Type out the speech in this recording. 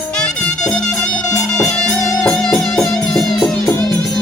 (no speech)